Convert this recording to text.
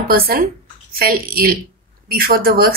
Person fell ill before the work.